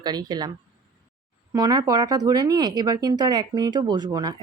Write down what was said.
তরকারি খেলাম। মনার পড়াটা ধরে নিয়ে এবার কিন্তু আর এক মিনিটও বসবো না।